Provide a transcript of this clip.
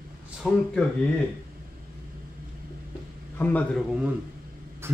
성격이 한마디로 보면.